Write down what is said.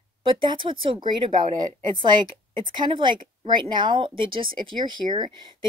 But that's what's so great about it. It's like, it's kind of like right now, they just, if you're here, they